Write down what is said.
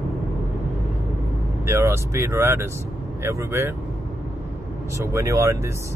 There are speed radars everywhere. So when you are in this